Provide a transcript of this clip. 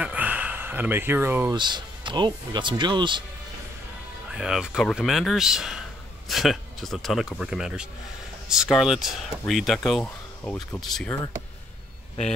Anime Heroes. Oh, we got some Joes. I have Cobra Commanders. Just a ton of Cobra Commanders. Scarlet, Redeco. Always cool to see her.